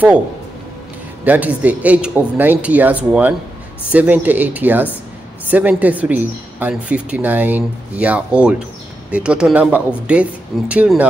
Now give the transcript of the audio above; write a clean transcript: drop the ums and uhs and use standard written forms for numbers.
4. That is the age of 90 years 1, 78 years, 73 and 59 year old. The total number of deaths until now.